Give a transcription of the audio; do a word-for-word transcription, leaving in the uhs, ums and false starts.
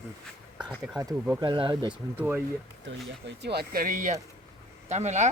ખાતે ખાતે ઊભો કરેલા હોય દસ મિનિટ. તો અહીંયા. તો યાર, પૈસી વાત કરી યાર તમે લા.